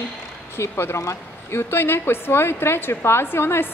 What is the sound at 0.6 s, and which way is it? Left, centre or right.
A woman's voice, left.